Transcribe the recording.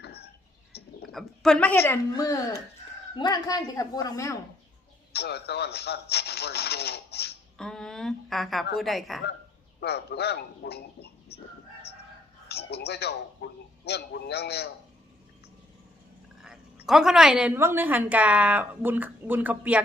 เพิ่นมาเฮ็ดอันมื้อวันอังคารติค่ะปู่น้องแมว เออแต่ว่าคันบ่ได้ส่ง อ๋อค่ะค่ะปู่ได้ค่ะ เออเป็นงานบุญ บุญก็เจ้าบุญเงี้ยนบุญหยังแนว ของเขาหน่อยเนี่ยวังหนึงหันกาบุญข้าวเปียก